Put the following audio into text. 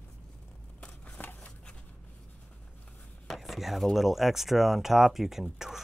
If you have a little extra on top, you can